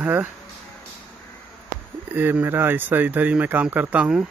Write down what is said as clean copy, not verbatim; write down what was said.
है ये मेरा, ऐसा इधर ही मैं काम करता हूँ।